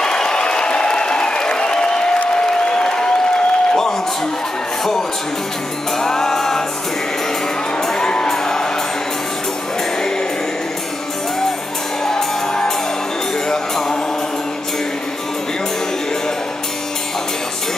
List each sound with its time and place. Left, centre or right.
0.0 s applause: centre
5.9 s music: centre
7.8 s music: centre
12.1 s music: centre
13.5 s mantra: centre